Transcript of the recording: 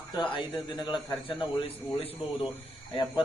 5 ದಿನಗಳ ಖರ್ಚನ್ನು ಉಳಿಸಬಹುದು. 70.